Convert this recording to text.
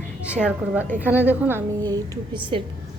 Share করবো। এখানে দেখুন আমি এই টু পিসের।